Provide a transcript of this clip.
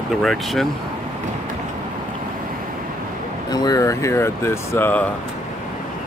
Direction. And we are here at this.